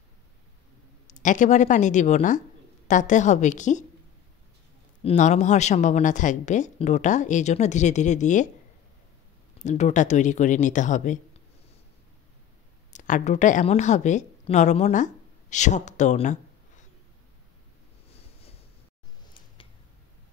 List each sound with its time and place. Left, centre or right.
1.0 s speech: left
5.0 s speech: left
9.6 s speech: left
12.9 s speech: left
18.1 s a sound: left